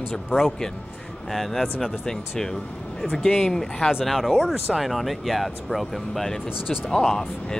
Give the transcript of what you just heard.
Are broken, and that's another thing too. If a game has an out of order sign on it, yeah, it's broken, but if it's just off,